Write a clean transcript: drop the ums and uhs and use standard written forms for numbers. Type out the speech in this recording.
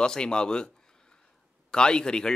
தோசை மாவு, காய்கறிகள்.